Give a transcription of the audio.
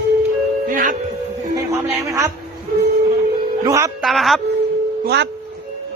นี่นะครับเห็นความแรงไหมครับ ดูครับ ตามมาครับ ดูครับ